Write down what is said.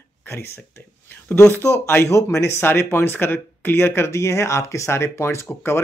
खरीद सकते हैं। तो दोस्तों I hope मैंने सारे पॉइंट्स क्लियर कर दिए हैं, आपके सारे पॉइंट्स को कवर।